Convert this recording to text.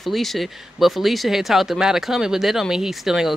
Felicia, but Felicia had talked him out of coming, but that don't mean he still ain't gonna